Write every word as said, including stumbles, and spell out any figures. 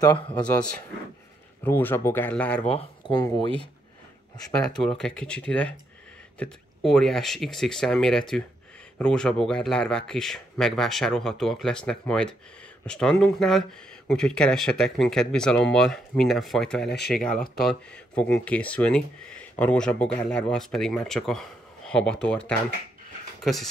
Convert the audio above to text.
Azaz rózsabogár lárva, kongói. Most beletúrok egy kicsit ide. Tehát óriás iksz iksz el méretű rózsabogár lárvák is megvásárolhatóak lesznek majd a standunknál, úgyhogy keressetek minket bizalommal, mindenfajta eleségállattal fogunk készülni. A rózsabogár lárva az pedig már csak a habatortán. Köszi.